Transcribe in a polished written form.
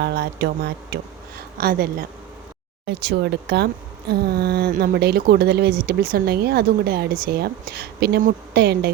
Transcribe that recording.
Tomato അതെല്ലാം വെച്ച് കൊടുക്കാം. നമ്മുടെ കയ്യിൽ കൂടുതൽ വെജിറ്റബിൾസ് ഉണ്ടെങ്കിൽ അതും കൂടെ ആഡ് ചെയ്യാം. പിന്നെ മുട്ടയുണ്ടെങ്കിൽ.